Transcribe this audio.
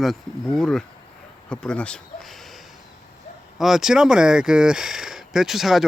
무를 흩뿌려 놨습니다. 지난번에 그 배추 사가지고.